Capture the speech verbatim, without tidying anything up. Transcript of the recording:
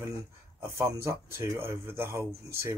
A thumbs up to over the whole series.